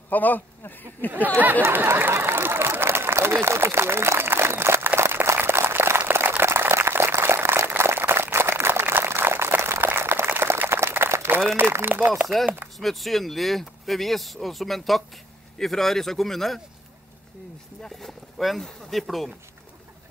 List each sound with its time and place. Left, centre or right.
0.1 s speech: left
1.9 s a sound: right
11.5 s speech: right
12.7 s speech: centre
17.8 s speech: centre